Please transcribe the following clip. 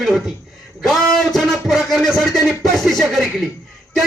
होती. गाव जनापुरा करण्यासाठी त्यांनी 35 एकर विकली.